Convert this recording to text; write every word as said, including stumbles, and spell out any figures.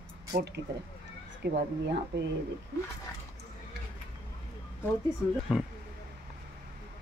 Coat की तरह। इसके बाद ये यहाँ पे ये देखिए बहुत ही सुंदर।